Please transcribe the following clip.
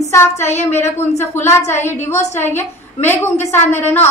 इंसाफ चाहिए, मेरे को उनसे खुला चाहिए, डिवोर्स चाहिए, मेरे को उनके साथ नहीं रहना।